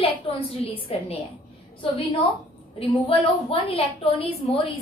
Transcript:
Electrons release करने हैं। So we know removal of one electron is more.